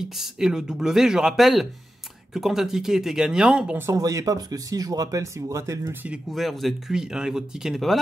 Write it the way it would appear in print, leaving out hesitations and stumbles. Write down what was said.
X et le W. Je rappelle que quand un ticket était gagnant, bon ça on ne le voyait pas parce que si je vous rappelle, si vous grattez le nul s'il est couvert, vous êtes cuit, hein, et votre ticket n'est pas valable.